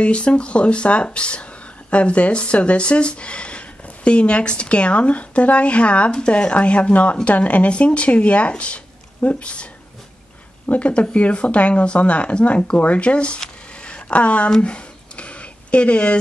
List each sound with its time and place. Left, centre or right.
0.0 s speech: left
10.7 s speech: left
13.8 s a sound: left